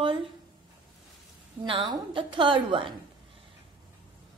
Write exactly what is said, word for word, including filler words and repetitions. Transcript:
Now the third one.